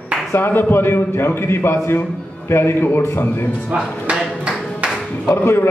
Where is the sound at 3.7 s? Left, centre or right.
Right.